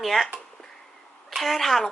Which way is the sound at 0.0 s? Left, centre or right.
Centre.